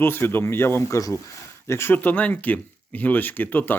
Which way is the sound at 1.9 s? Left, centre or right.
Left.